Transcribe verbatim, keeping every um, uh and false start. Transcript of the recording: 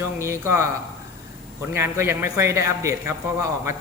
ช่วงนี้ก็ ผลงานก็ยังไม่ค่อยได้อัปเดตครับ เพราะว่าออกมา